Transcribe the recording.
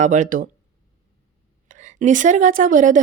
मावळतो. निसर्गाचा वरद.